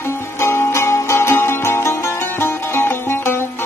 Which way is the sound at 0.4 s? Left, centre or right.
Left.